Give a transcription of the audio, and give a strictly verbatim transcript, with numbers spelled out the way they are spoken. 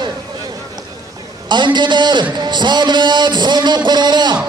अंकित और सामने आज सोनू कुरारा।